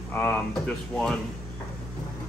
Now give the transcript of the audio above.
This one.